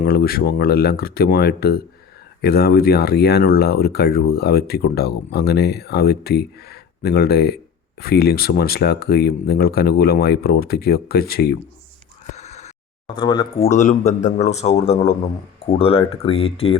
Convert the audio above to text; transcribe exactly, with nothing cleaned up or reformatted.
വിഷമങ്ങളെല്ലാം കൃത്യമായിട്ട് യഥാവിധി അറിയാനുള്ള ഒരു കഴിവ് ആ വ്യക്തിക്കുണ്ടാകും. അങ്ങനെ ആ വ്യക്തി നിങ്ങളുടെ ഫീലിങ്സ് മനസ്സിലാക്കുകയും നിങ്ങൾക്കനുകൂലമായി പ്രവർത്തിക്കുകയൊക്കെ ചെയ്യും. മാത്രമല്ല, കൂടുതലും ബന്ധങ്ങളും സൗഹൃദങ്ങളൊന്നും കൂടുതലായിട്ട് ക്രിയേറ്റ് ചെയ്യുന്ന.